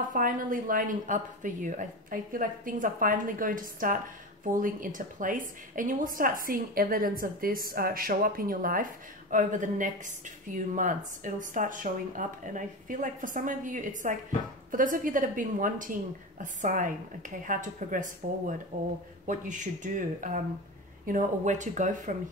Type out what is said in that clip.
Finally lining up for you. I feel like things are finally going to start falling into place, and you will start seeing evidence of this show up in your life over the next few months. It'll start showing up, and I feel like for some of you, it's like, for those of you that have been wanting a sign, okay, how to progress forward or what you should do, you know, or where to go from